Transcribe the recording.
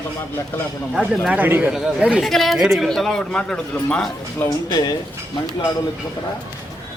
మాట లెక్క లేకుండా అలా ఒకటి మాట్లాడొద్దులమ్మా. ఇట్లా ఉంటే మా ఇంట్లో ఆడవాళ్ళు ఎత్తిపోతారా?